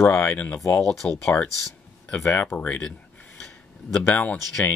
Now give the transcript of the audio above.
Dried and the volatile parts evaporated, the balance changed.